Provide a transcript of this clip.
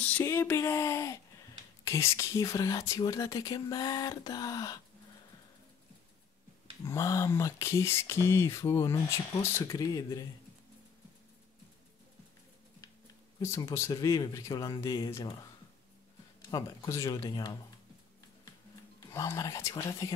Possibile! Che schifo, ragazzi, guardate che merda! Mamma, che schifo, non ci posso credere. Questo non può servirmi perché è olandese, ma vabbè, questo ce lo teniamo. Mamma, ragazzi, guardate che